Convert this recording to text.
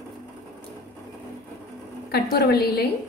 கற்பூரவள்ளி இலை.